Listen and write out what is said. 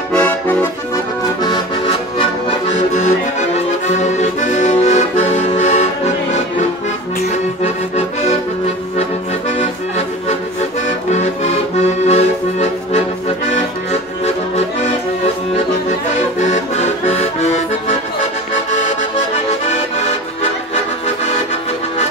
(no speech)